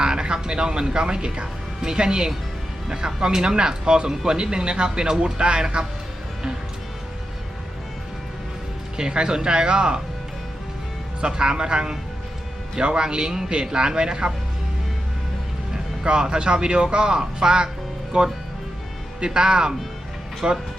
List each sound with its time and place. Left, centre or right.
0.0 s speech: centre
9.0 s speech: centre
11.2 s speech: right
15.7 s speech: centre
18.1 s speech: right